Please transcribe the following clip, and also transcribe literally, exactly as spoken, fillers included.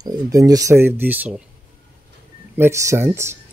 Then you save diesel. Makes sense.